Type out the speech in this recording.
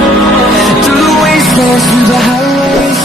Through the wastelands, through the highways.